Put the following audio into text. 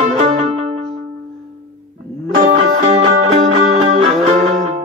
Never seen many.